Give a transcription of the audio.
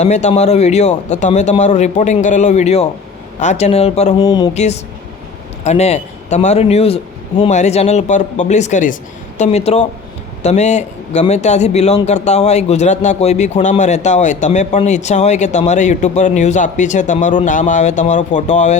તમે તમારો વિડીયો, તો તમે તમારો રિપોર્ટિંગ કરેલો વિડીયો આ ચેનલ પર હું મૂકીશ અને તમારું ન્યૂઝ હું મારી ચેનલ પર પબ્લિશ કરીશ. તો મિત્રો, તમે ગમે ત્યાંથી બિલોંગ કરતા હોય, ગુજરાતના કોઈ બી ખૂણામાં રહેતા હોય, તમે પણ ઈચ્છા હોય કે તમારે યુટ્યુબ પર ન્યૂઝ આપવી છે, તમારું નામ આવે, તમારો ફોટો આવે.